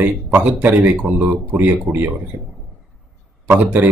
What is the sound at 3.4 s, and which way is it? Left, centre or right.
Speech, right.